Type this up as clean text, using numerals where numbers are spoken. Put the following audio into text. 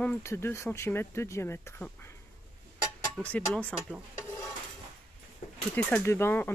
32 cm de diamètre. Donc c'est blanc simple. Côté salle de bain, un